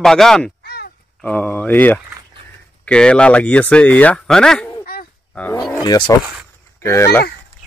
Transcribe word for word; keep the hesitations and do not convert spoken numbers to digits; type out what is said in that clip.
বাগান। অঁ, এইয়া কেৰেলা লাগি আছে এইয়া, হয়নে? এয়া চাওক কেৰেলা।